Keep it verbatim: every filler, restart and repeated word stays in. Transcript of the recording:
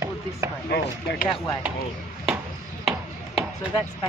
Or this way. Oh. That way. So that's.